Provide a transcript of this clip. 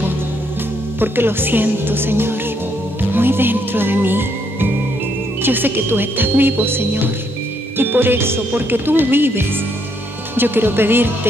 Porque lo siento, Señor, muy dentro de mí. Yo sé que tú estás vivo, Señor, y por eso, porque tú vives, yo quiero pedirte.